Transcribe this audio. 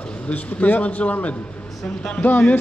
Deci puteți merge la medic. Da, am mers.